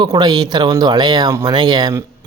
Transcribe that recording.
ಕೂಡ ಈ ಥರ ಒಂದು ಹಳೆಯ ಮನೆಗೆ.